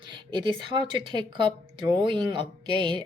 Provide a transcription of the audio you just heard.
It is hard to take up drawing again.